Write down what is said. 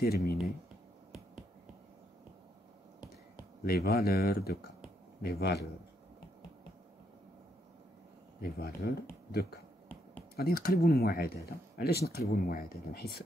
Déterminer les valeurs de K, les valeurs de K. غادي نقلبوا المعادلة. علاش نقلبوا المعادلة؟ حيت.